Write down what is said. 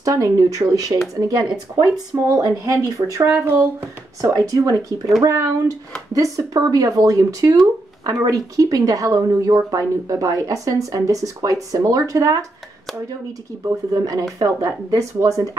Stunning neutrally shades. And again, it's quite small and handy for travel, so I do want to keep it around. This Superbia Volume 2, I'm already keeping the Hello New York by Essence, and this is quite similar to that. So I don't need to keep both of them, and I felt that this wasn't